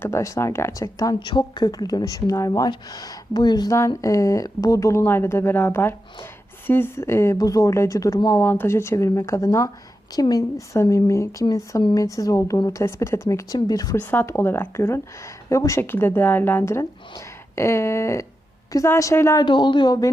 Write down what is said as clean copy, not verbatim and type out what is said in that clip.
Arkadaşlar gerçekten çok köklü dönüşümler var. Bu yüzden bu dolunayla da beraber siz bu zorlayıcı durumu avantaja çevirmek adına kimin samimi, kimin samimiyetsiz olduğunu tespit etmek için bir fırsat olarak görün ve bu şekilde değerlendirin. Güzel şeyler de oluyor.